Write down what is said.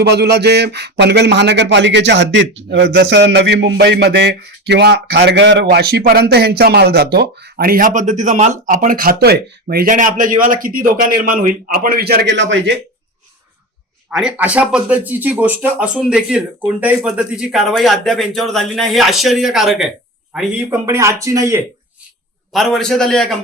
आजूबाजूला जे पनवेल महानगरपालिकेच्या हद्दीत जसं नवी मुंबईमध्ये किंवा खारघर, वाशीपर्यंत ह्यांचा माल जातो आणि ह्या पद्धतीचा माल आपण खातोय. मग ह्याच्याने आपल्या जीवाला किती धोका निर्माण होईल आपण विचार केला पाहिजे. आणि अशा पद्धतीची गोष्ट असून देखील कोणत्याही पद्धतीची कारवाई अद्याप यांच्यावर झाली नाही, हे आश्चर्यकारक आहे. आणि ही कंपनी आजची नाहीये, फार वर्ष झाली या कंपनी.